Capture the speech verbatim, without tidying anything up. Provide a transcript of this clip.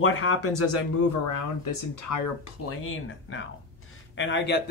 What happens as I move around this entire plane now? And I get